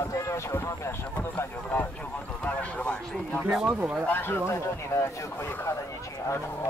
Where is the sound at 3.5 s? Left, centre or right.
Centre.